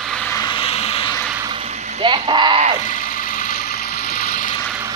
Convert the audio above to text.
Dad!